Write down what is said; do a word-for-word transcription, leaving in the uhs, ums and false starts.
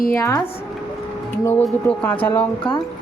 পেঁয়াজ, নেবো দুটো কাঁচা লঙ্কা।